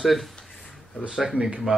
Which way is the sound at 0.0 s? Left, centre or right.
Centre.